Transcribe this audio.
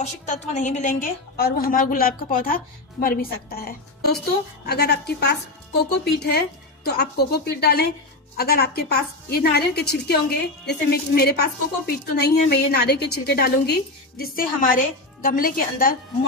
पोषक तत्व नहीं मिलेंगे और वो हमारा गुलाब का पौधा मर भी सकता है। दोस्तों, अगर आपके पास कोकोपीट है तो आप कोकोपीट डालें। अगर आपके पास ये नारियल के छिलके होंगे, जैसे मेरे पास कोकोपीट तो नहीं है, मैं ये नारियल के छिलके डालूंगी, जिससे हमारे गमले के अंदर।